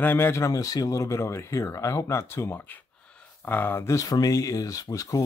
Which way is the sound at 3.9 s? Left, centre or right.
Left.